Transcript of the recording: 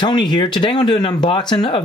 Tony here. Today I'm going to do an unboxing of